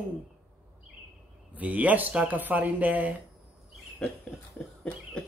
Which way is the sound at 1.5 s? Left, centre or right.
Right.